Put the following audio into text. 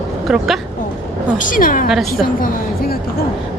그럴까? 어. 혹시나 알았어. 비상 상황을 생각해서.